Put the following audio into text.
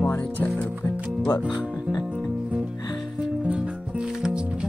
Wanted to open. Whoa.